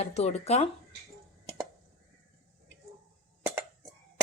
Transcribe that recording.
ചേർത്ത് കൊടുക്കാം.